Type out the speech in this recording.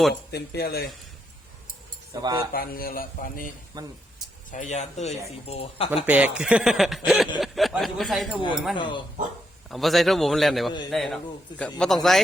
เต็มเปี้ยเลย แต่ว่า เต้ยปานเงินละปานนี้ มัน ฉายาเต้ยสีโบ มันแปลก ว่าจะบ่ใส่เทอร์โบให้มัน เอาบ่ใส่เทอร์โบมันแล่นได้บ่ ได้เนาะ ก็บ่ต้องใส่